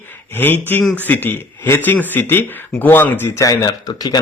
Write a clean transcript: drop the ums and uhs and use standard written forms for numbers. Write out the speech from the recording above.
হেইচিং city, Guangxi, চায়নার। তো ঠিকানা।